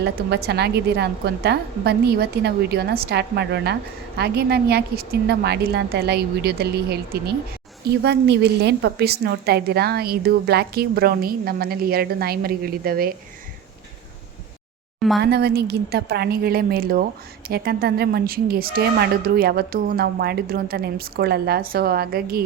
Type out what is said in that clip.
ಎಲ್ಲ ತುಂಬ ಚೆನ್ನಾಗಿದ್ದೀರಾ ಅನ್ಕೊತ ಬನ್ನಿ, ಇವತ್ತಿನ ವಿಡಿಯೋನ ಸ್ಟಾರ್ಟ್ ಮಾಡೋಣ. ಹಾಗೆ ನಾನು ಯಾಕೆ ಇಷ್ಟಿಂದ ಮಾಡಿಲ್ಲ ಅಂತ ಎಲ್ಲ ಈ ವಿಡಿಯೋದಲ್ಲಿ ಹೇಳ್ತೀನಿ. ಇವಾಗ ನೀವು ಇಲ್ಲೇನು ಪಪ್ಪೀಸ್ ನೋಡ್ತಾ ಇದ್ದೀರಾ, ಇದು ಬ್ಲ್ಯಾಕಿ ಬ್ರೌನಿ. ನಮ್ಮ ಮನೇಲಿ ಎರಡು ನಾಯಿ ಮರಿಗಳಿದ್ದಾವೆ. ಮಾನವನಿಗಿಂತ ಪ್ರಾಣಿಗಳೇ ಮೇಲು. ಯಾಕಂತಂದರೆ ಮನುಷ್ಯಂಗೆ ಎಷ್ಟೇ ಮಾಡಿದ್ರು ಯಾವತ್ತೂ ನಾವು ಮಾಡಿದ್ರು ಅಂತ ನೆನೆಸ್ಕೊಳ್ಳಲ್ಲ. ಸೊ ಹಾಗಾಗಿ.